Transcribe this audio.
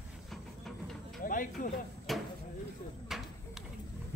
마이크.